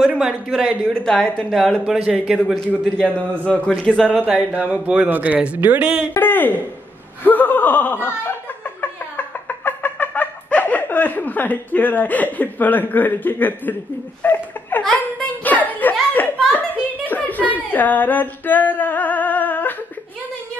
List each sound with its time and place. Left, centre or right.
0.0 s a man's voice: centre
0.9 s a man's voice: centre
1.9 s speech: centre
2.4 s a man's voice: centre
4.2 s speech: centre
6.2 s a sound: left